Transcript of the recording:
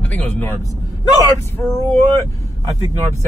I think it was Norbes. Norbes for what? I think Norbes said.